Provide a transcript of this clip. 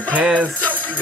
Pants.